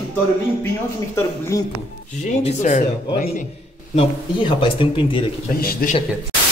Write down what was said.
Mictório limpinho, olha que mictório limpo. Gente do céu. Olha aqui. Não, ih, rapaz, tem um pentelho aqui. Ixi, deixa quieto.